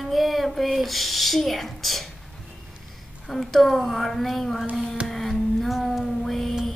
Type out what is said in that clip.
अबे शिट, हम तो हारने ही वाले हैं। नो वे।